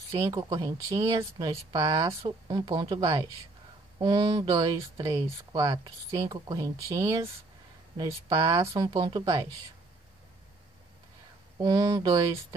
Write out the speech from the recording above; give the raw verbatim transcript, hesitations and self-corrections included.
Cinco correntinhas no espaço, um ponto baixo. Um, dois, três, quatro, cinco correntinhas no espaço, um ponto baixo. Um, dois,